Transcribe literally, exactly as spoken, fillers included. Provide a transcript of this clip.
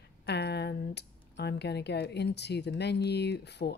And I'm going to go into the menu for